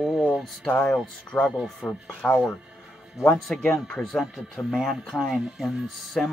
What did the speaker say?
Old style struggle for power, once again presented to mankind in